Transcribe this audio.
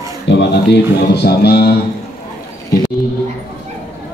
Coba nanti doa bersama. Jadi.